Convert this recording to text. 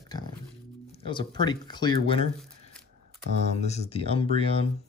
Time. That was a pretty clear winner. This is the Umbreon.